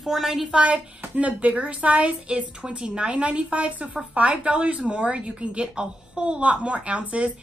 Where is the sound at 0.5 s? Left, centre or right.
Right.